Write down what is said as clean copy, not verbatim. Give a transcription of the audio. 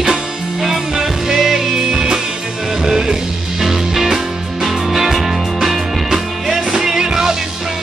From the pain and the hurt. Yes, in August.